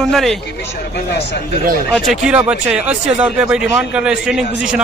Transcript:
सुंदर है। अच्छा, खीरा बच्चा है, 80,000 रुपये भाई डिमांड कर रहे हैं। Standing position.